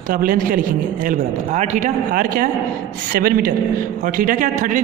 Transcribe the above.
तो आप लेंथ क्या लिखेंगे, एल बराबर R theta, are क्या है 7 मीटर और थीटा क्या है 30।